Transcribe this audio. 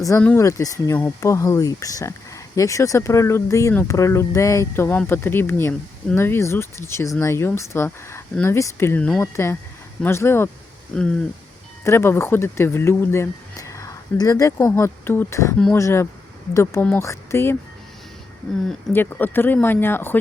Зануритись в нього поглибше. Якщо це про людину, про людей, то вам потрібні нові зустрічі, знайомства, нові спільноти, можливо, треба виходити в люди. Для декого тут може допомогти як отримання хоч